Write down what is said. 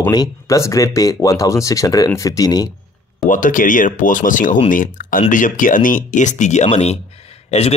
Plus grade pay 1650ꯅꯤ꯫ Water career post ꯃꯁꯤꯡ ꯑꯍꯨꯝꯅꯤ, ꯑꯟꯔꯤꯖꯔꯚꯀꯤ ꯑꯅꯤ, STꯒꯤ ꯑꯃꯅꯤ।